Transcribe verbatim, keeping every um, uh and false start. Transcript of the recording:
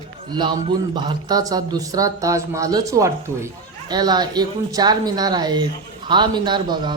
लांबून भारताचा दुसरा ताजमहालच वाटतोय. याला एकूण चार मिनार आहेत. हा मिनार बघा.